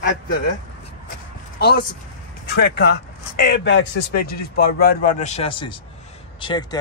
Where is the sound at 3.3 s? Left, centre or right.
Left; by 6.8 s centre.